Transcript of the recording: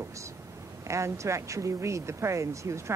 Books and to actually read the poems he was trying.